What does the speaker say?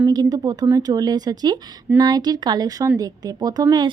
আমি কিন্তু প্রথমে চলে এসেছি নাইটির কালেকশন দেখতে। প্রথমে।